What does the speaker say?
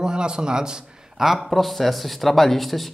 Relacionados a processos trabalhistas.